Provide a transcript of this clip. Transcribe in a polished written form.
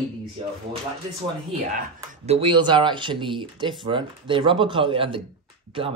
These Showfotos, like this one here, the wheels are actually different. They're rubber coated and the